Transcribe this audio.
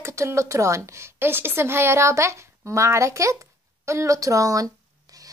اللطرون. إيش اسمها يا رابع؟ معركة اللطرون.